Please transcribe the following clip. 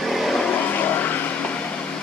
(no speech)